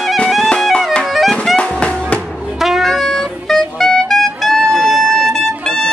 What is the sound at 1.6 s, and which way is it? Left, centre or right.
Music, centre.